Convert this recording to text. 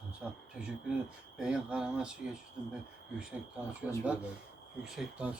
Sağ ol, teşekkür ederim. Beyin kanaması geçirdim ben yüksek tansiyonda. Yüksek tansiyon.